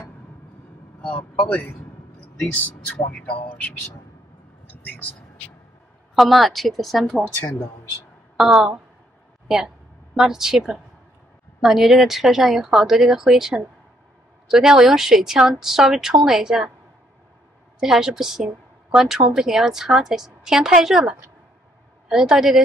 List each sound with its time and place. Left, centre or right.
1.1 s speech: centre
2.5 s speech: left
6.1 s speech: centre
8.4 s speech: centre
10.1 s a woman's voice: centre
17.7 s a woman's voice: centre